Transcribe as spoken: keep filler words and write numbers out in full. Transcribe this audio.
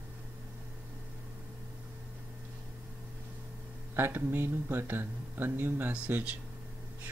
At menu button, a new message.